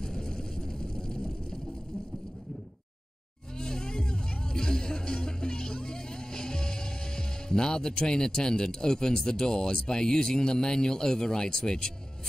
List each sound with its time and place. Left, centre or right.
0.0 s vehicle: left
3.5 s music: left
9.8 s a man's voice: left